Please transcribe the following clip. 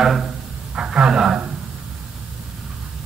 A cada alma.